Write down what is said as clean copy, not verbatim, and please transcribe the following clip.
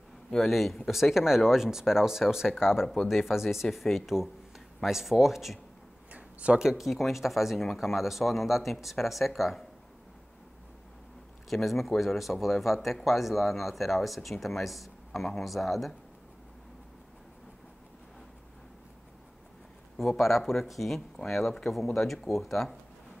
E olha aí, eu sei que é melhor a gente esperar o céu secar para poder fazer esse efeito mais forte, só que aqui, como a gente tá fazendo uma camada só, não dá tempo de esperar secar. Aqui é a mesma coisa, olha só, vou levar até quase lá na lateral essa tinta mais amarronzada. Eu vou parar por aqui com ela porque eu vou mudar de cor, tá?